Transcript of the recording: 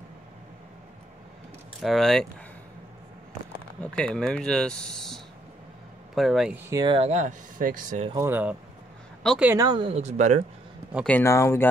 Alright. Okay, maybe just put it right here. I gotta fix it. Hold up. Okay, now that looks better. Okay, now we got.